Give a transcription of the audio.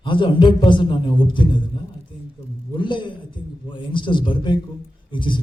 ಅದು 100% ನಾನು ಒಪ್ತೀನಿ ಅದನ್ನು. I think ಒಳ್ಳೆ, I think youngsters ಬರಬೇಕು ರೀತಿ.